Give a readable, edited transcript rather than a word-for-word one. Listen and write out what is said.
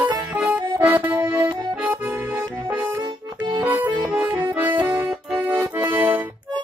(no speech)